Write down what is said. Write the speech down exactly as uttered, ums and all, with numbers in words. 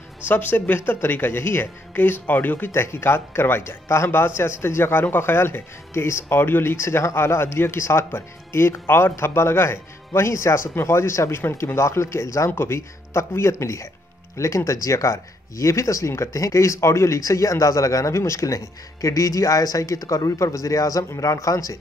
सबसे बेहतर तरीका यही है कि इस ऑडियो की तहकीकात करवाई जाए। ताहम बाज़ सियासी तजज़ियाकारों का ख्याल है कि इस ऑडियो लीक से जहां आला अदलिया की साख पर एक और धब्बा लगा है, वहीं सियासत में फौजी इस्टेब्लिशमेंट की मुदाखलत के इल्ज़ाम को भी तक़वियत मिली है। लेकिन तजज़ियाकार ये भी तस्लीम करते हैं कि इस ऑडियो लीक से ये अंदाज़ा लगाना भी मुश्किल नहीं कि D G I S I की तकर्रुरी पर वज़ीर आज़म इमरान खान से।